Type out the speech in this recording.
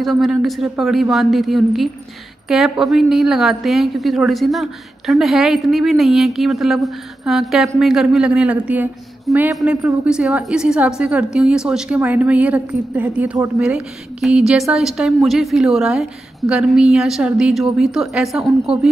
तो मैंने उनके सिर पगड़ी बांध दी थी उनकी। कैप अभी नहीं लगाते हैं क्योंकि थोड़ी सी ना ठंड है, इतनी भी नहीं है कि मतलब कैप में गर्मी लगने लगती है। मैं अपने प्रभु की सेवा इस हिसाब से करती हूँ, ये सोच के माइंड में ये रखती रहती है थॉट मेरे कि जैसा इस टाइम मुझे फील हो रहा है, गर्मी या सर्दी जो भी, तो ऐसा उनको भी।